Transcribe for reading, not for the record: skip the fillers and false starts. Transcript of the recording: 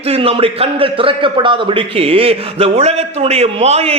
நம்முடைய கண்கள் திறக்கப்படாதபடிக்கு இந்த உலகத்தினுடைய மாயை.